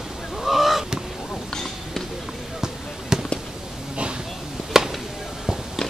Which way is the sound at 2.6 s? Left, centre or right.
Right.